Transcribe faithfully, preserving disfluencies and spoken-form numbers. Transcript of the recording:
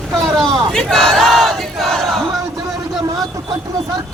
ಸರ್ಕಾರ, ಯುವ ಜನರಿಗೆ ಮಾತು ಕೊಟ್ಟಿದ ಸರ್ಕಾರ.